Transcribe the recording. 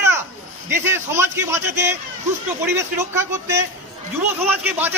দেশের সমাজকে বাঁচাতে, সুস্থ পরিবেশকে রক্ষা করতে, যুব সমাজকে বাঁচাতে।